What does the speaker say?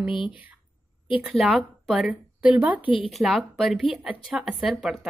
में इखलाक पर, तलबा के इखलाक पर भी अच्छा असर पड़ता।